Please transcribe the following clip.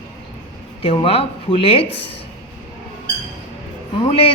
तेव्हा फुलेच मुले.